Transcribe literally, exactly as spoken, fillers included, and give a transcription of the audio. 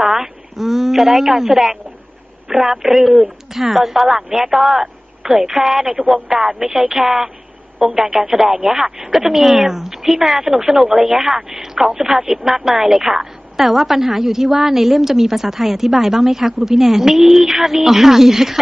อืม จะได้การแสดงราบรื่น ค่ะ ตอนตอนหลังเนี่ยก็เผยแพร่ในทุกวงการไม่ใช่แค่วงการการแสดงเนี้ยค่ะ ก็จะมี ค่ะ ที่มาสนุกๆอะไรเงี้ยค่ะ ของสุภาษิตมากมายเลยค่ะ แต่ว่าปัญหาอยู่ที่ว่าในเล่มจะมีภาษาไทยอธิบายบ้างไหมคะครูพี่แนน มีค่ะมี อ๋อ ค่ะ มีนะคะ